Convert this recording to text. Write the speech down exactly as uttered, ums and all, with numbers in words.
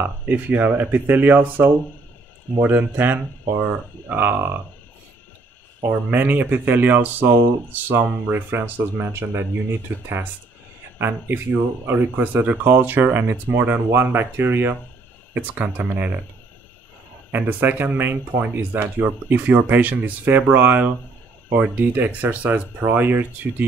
If you have epithelial cell more than ten or uh, or many epithelial cell, some references mention that you need to test. And if you requested a culture and it's more than one bacteria, it's contaminated. And the second main point is that your if your patient is febrile or did exercise prior to the